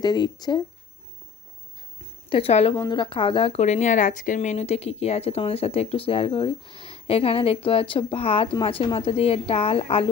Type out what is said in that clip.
দিচ্ছে। তো চলো বন্ধুরা, খাওয়া দাওয়া করে নিই। আর আজকের মেনুতে কী কী আছে তোমাদের সাথে একটু শেয়ার করি। এখানে দেখতে পাচ্ছ ভাত, মাছের মাথা দিয়ে ডাল, আলু।